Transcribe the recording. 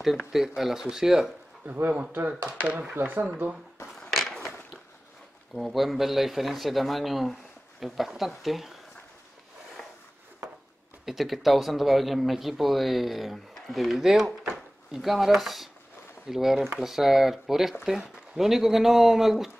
Resistente a la suciedad. Les voy a mostrar el que está reemplazando. Como pueden ver, la diferencia de tamaño es bastante. Este que estaba usando para mi equipo de video y cámaras, y lo voy a reemplazar por este. Lo único que no me gustó